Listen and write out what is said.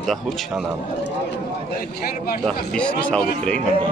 Даҳу чандам? 10 20 савдо кираги надонам.